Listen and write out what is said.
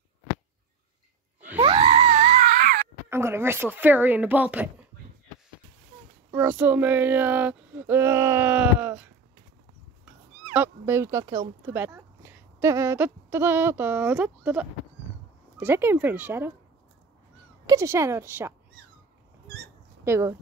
I'm gonna wrestle a fairy in the ball pit. WrestleMania. Oh, baby's got killed. Too bad. Da, da, da, da, da, da, da. Is that game for the shadow? Get your shadow out of the shop. There you go.